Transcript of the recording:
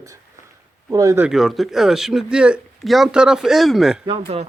Burayı da gördük. Evet, şimdi diye yan taraf ev mi? Yan taraf.